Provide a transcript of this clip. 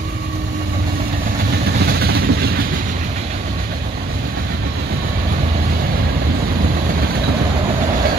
(no speech)